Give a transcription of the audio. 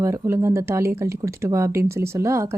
ஒழுங்கா அந்த தாலியை கழட்டி கொடுத்துட்டு வா அப்படின்னு சொல்லி சொல்ல ஆகாஷ்.